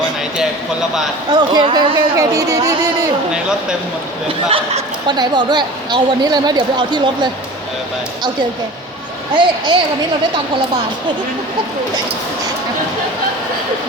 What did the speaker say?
วันไหนแจกคนละบาท เออโอเคโอเคโอเคโอเคดีดีดีดีดี ในรถเต็มหมดเหรียญบาท วันไหนบอกด้วย เอาวันนี้เลยไหมเดี๋ยวไปเอาที่รถเลย เออไป โอเคโอเคเอ้ยเอ้ยวันนี้เราได้ตังค์คนละบาท